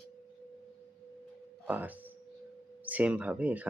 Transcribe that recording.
5। সেমভাবে এখানে।